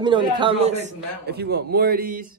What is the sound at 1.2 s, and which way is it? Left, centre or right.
Speech, right.